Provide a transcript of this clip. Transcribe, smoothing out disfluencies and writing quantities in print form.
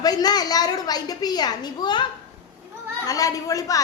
അപ്പൊ ഇന്ന് എല്ലാവരോടും വൈൻഡപ്പ് ചെയ്യാ. നിബുവ നല്ല അടിപൊളി.